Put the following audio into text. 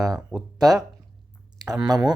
ఉత్త అన్నము.